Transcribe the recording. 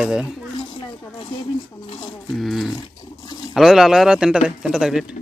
అలా అలా తింటది తింటది.